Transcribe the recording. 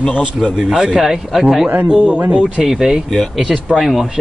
I'm not asking about the BBC. Okay. All TV. Yeah. It's just brainwashed.